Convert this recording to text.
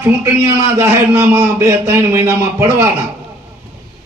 ચૂંટણીઓના જાહેરનામા 2-3 મહિનામાં પડવાના.